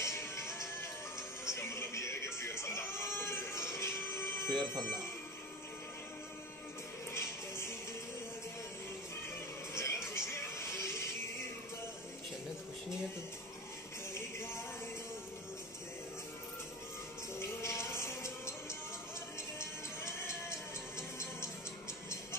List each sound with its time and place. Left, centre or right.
0.0 s music: left
7.2 s music: left
9.8 s music: left
14.1 s music: left
17.4 s music: left